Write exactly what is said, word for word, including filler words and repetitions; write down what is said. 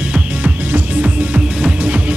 (no speech)